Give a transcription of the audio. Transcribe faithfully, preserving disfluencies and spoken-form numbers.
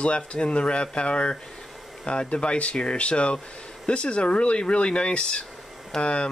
Left in the RAVPower uh, device here. So this is a really, really nice um,